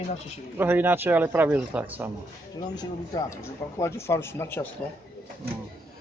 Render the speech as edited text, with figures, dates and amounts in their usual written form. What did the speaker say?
Inaczej się robi. Trochę inaczej, ale prawie że tak samo. Zielony się robi tak, że pan kładzie farsz na ciasto. No.